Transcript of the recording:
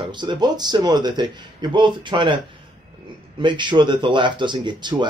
So they're both similar, that you're both trying to make sure that the laugh doesn't get too